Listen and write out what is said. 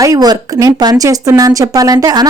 I work, నేను పని చేస్తున్నాను చెప్పాలంటే أنا.